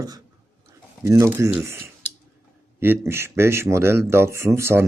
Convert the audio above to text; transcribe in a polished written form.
1975 model Datsun Sunny.